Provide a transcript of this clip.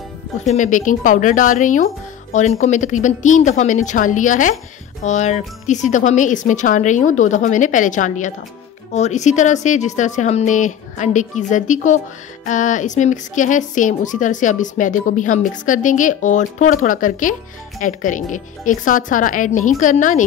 उसमें मैं baking powder डाल रही हूँ और इनको मैं तकरीबन 3 दफ़ा मैंने छान लिया है और तीसरी दफ़ा मैं इसमें छान रही हूँ, 2 दफ़ा मैंने पहले छान लिया था। और इसी तरह से जिस तरह से हमने अंडे की जर्दी को इसमें मिक्स किया है, सेम उसी तरह से अब इस मैदे को भी हम मिक्स कर देंगे और थोड़ा थोड़ा करके ऐड करेंगे। एक साथ सारा ऐड नहीं करना, नहीं।